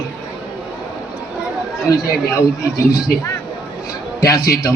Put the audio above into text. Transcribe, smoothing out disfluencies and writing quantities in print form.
અમે સાહેબ જ્યાં સુધી જીવશે ત્યાં સુધી.